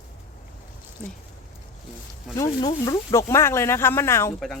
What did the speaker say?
นี่ นู่นนู่นนู่นดกมากเลยนะคะมะนาว ไปทาง